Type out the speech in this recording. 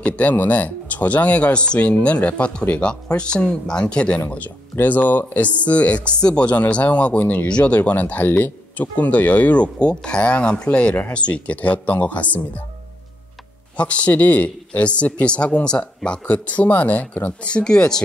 때문에 저장해 갈 수 있는 레퍼토리가 훨씬 많게 되는 거죠. 그래서 SX 버전을 사용하고 있는 유저들과는 달리 조금 더 여유롭고 다양한 플레이를 할 수 있게 되었던 것 같습니다. 확실히 SP404 마크 2만의 그런 특유의